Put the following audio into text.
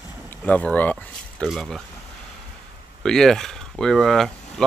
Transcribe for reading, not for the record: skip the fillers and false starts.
Love her art, do love her. But yeah, we're